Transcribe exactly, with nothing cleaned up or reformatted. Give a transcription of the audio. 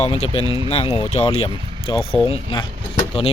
มันจะเป็นหน้าโง่จอเหลี่ยมจอโค้งนะ ตัวนี้